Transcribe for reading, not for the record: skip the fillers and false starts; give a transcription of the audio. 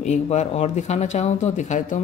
एक बार और दिखाना चाहूँ तो दिखा देता हूँ।